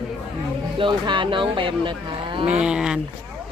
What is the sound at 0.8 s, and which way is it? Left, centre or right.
Speech, right.